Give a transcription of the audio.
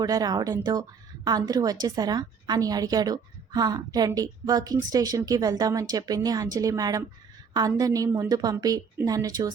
కూడా రావడంతో అందరూ వచ్చేసారా అని అడిగాడు. రండి, వర్కింగ్ స్టేషన్కి వెళ్దామని చెప్పింది అంజలి మేడం. అందరినీ ముందు పంపి నన్ను చూసి.